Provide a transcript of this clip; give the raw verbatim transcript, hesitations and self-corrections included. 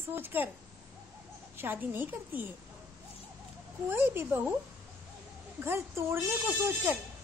सोचकर शादी नहीं करती है। कोई भी बहू घर तोड़ने को सोचकर।